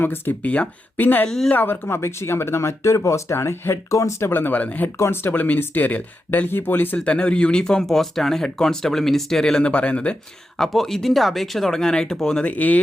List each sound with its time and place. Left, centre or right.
0.0 s speech: left
0.4 s speech: left
0.9 s speech: left
4.3 s speech: left
4.9 s speech: left
5.2 s speech: left
6.9 s speech: left
9.7 s speech: left
10.6 s speech: centre
11.7 s speech: centre
12.5 s speech: left